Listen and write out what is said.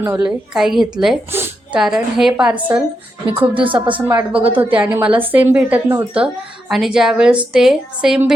बनवलं आहे, काय घेतलं आहे, कारण हे पार्सल मी खूप दिवसापासून वाट बघत होते आणि मला सेम भेटत नव्हतं आणि ज्यावेळेस ते सेम.